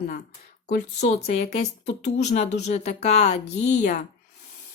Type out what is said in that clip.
Кольцо — це якась потужна дуже така дія.